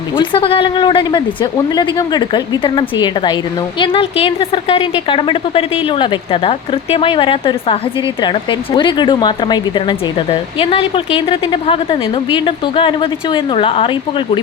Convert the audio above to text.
ഉത്സവകാലങ്ങളോടനുബന്ധിച്ച് ഒന്നിലധികം ഗഡുക്കൾ വിതരണം ചെയ്യേണ്ടതായിരുന്നു. എന്നാൽ കേന്ദ്ര സർക്കാരിന്റെ കടമെടുപ്പ് പരിധിയിലുള്ള വ്യക്തത കൃത്യമായി വരാത്ത ഒരു സാഹചര്യത്തിലാണ് പെൻഷൻ ഒരു ഗഡു മാത്രമായി വിതരണം ചെയ്തത്. എന്നാൽ ഇപ്പോൾ കേന്ദ്രത്തിന്റെ ഭാഗത്ത് നിന്നും വീണ്ടും തുക അനുവദിച്ചു എന്നുള്ള അറിയിപ്പുകൾ കൂടി.